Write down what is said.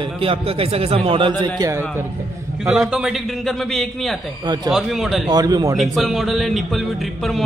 कि आपका कैसा कैसा मॉडल है, क्या है करके। क्योंकि ऑटोमेटिक ड्रिंकर में भी एक नहीं आता है। अच्छा। और भी मॉडल है, और भी model, nipple model है, nipple with dripper.